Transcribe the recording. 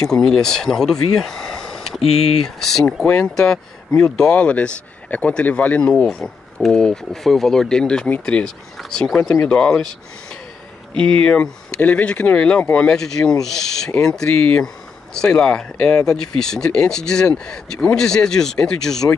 Milhas na rodovia e 50 mil dólares é quanto ele vale novo, ou foi o valor dele em 2013, 50 mil dólares. E ele vende aqui no leilão por uma média de uns entre, sei lá, tá difícil, vamos dizer entre 18